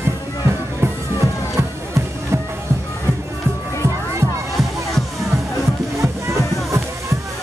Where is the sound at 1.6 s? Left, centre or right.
Right.